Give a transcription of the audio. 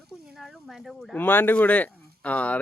ഉമ്മാന്റെ കൂടെ. ആ.